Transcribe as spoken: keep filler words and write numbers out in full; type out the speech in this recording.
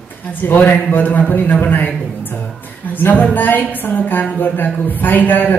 बर एन्ड वधुमा पनि नवनायक हुनुहुन्छ। नवनायकसँग काम गर्दाको फाइदा र।